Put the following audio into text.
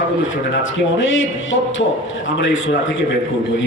শোনেন, আজকে অনেক তথ্য আমরা এই সূরা থেকে বের করব।